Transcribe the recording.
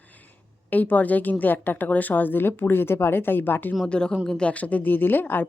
এই পর্যায়ে কিন্তু একটা একটা করে সস দিলে পুড়ে যেতে পারে, তাই বাটির মধ্যে ওরকম কিন্তু একসাথে দিয়ে দিলে আর।